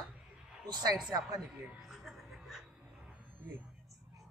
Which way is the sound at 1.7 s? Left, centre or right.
Centre.